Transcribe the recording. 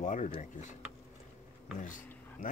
Water drinkers. And there's